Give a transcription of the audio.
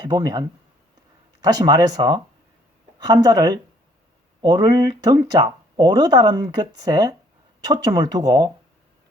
해보면, 다시 말해서 한자를 오를 등자, 오르다는 것에 초점을 두고.